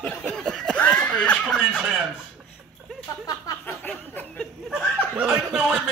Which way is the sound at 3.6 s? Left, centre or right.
Left.